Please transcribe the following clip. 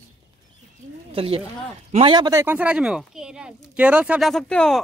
चलिए माया बताइए कौन से राज्य में हो? केरल। केरल से आप जा सकते हो।